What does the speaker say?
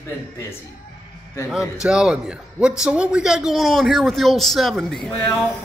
Been busy. I'm telling you. What we got going on here with the old 70? Well,